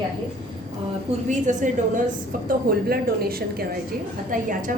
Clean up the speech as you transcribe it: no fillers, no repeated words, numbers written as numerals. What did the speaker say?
आहे. पूर्वी जसे डोनर्स फक्त hole blood donation करायचे, आता याच्या.